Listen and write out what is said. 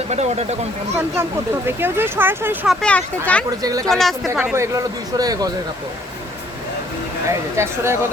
অর্ডারটা confirm. Confirm করতে হবে। কেউ যদি সরাসরি শপে আসতে চান, তারপরে যেগুলো চলে আসতে পারেন। এগুলো হলো 200 টাকা গজের কাপড়। এই যে 400 টাকা।